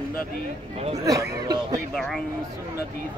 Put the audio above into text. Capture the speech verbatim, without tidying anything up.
سنتي ومن رغب عن سنتي.